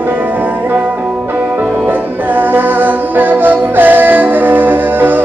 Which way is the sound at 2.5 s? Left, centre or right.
Right.